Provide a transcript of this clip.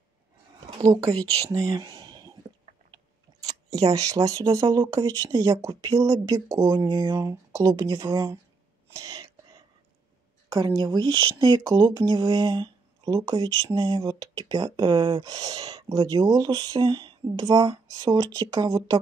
Луковичные. Я шла сюда за луковичной, я купила бегонию клубневую. Корневищные, клубневые, луковичные, вот гладиолусы, два сортика. Вот.